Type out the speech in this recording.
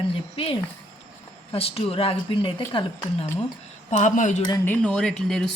అని చెప్పి ఫస్ట్ రాగిపిండి అయితే కలుపుతున్నాము. పాపం అవి చూడండి నోరు ఎట్లా.